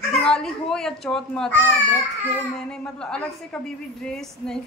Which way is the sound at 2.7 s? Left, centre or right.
Centre.